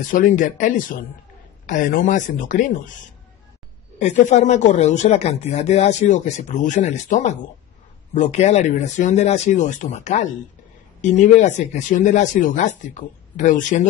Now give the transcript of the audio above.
Zollinger-Ellison, adenomas endocrinos. Este fármaco reduce la cantidad de ácido que se produce en el estómago, bloquea la liberación del ácido estomacal, inhibe la secreción del ácido gástrico, reduciendo